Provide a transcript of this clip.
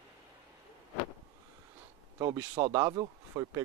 Então, um bicho saudável, foi